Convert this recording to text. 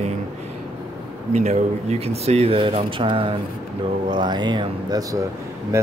You know, you can see that I'm trying, well, I am. That's a